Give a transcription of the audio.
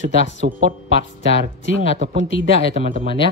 Sudah support fast charging ataupun tidak ya teman-teman ya.